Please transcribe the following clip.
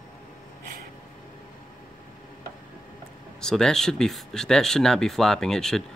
So that should not be flopping. It should